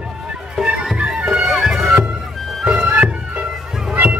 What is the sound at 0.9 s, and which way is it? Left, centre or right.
Music, right.